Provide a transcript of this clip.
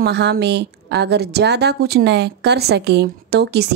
माह में अगर ज़्यादा कुछ न कर सकें तो किसी।